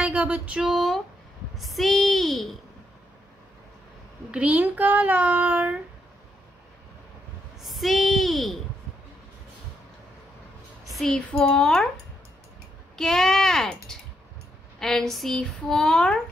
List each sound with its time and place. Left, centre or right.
0.0 s a sound: centre
1.6 s speech: centre
4.3 s a child's voice: centre
7.6 s a woman's voice: centre
11.3 s speech: centre
12.9 s speech: centre